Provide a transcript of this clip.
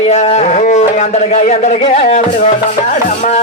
ఎంతటిగా ఎంతటికే విడిపోతున్నాడమ్మా.